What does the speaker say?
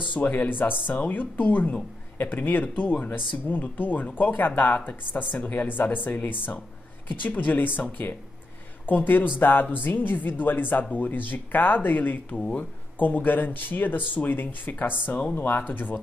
Sua realização e o turno. É primeiro turno? É segundo turno? Qual que é a data que está sendo realizada essa eleição? Que tipo de eleição que é? Conter os dados individualizadores de cada eleitor como garantia da sua identificação no ato de votar.